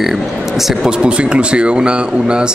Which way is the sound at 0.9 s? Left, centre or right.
Right.